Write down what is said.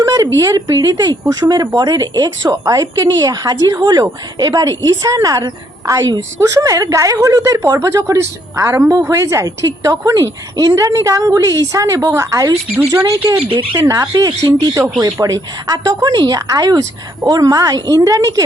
কুসুমের বিয়ের পিঁড়িতেই কুসুমের বরের এক্স ওয়াইফকে নিয়ে হাজির হলো এবার ঈশান আর আয়ুষ। কুসুমের গায়ে হলুদের পর্ব যখন আরম্ভ হয়ে যায়, ঠিক তখনই ইন্দ্রাণী গাঙ্গুলি ঈশান এবং আয়ুষ দুজনেইকে দেখতে না পেয়ে চিন্তিত হয়ে পড়ে। আর তখনই আয়ুষ ওর মা ইন্দ্রাণীকে